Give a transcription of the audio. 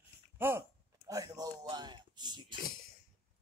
Huh? That's the old I am.